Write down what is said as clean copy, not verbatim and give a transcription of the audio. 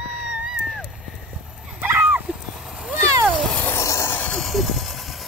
Whoa!